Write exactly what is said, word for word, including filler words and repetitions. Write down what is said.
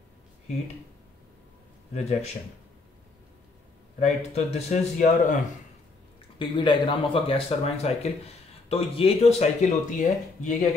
Heat rejection, right. तो this is your P V diagram of a gas turbine cycle. तो ये जो cycle होती है ये क्या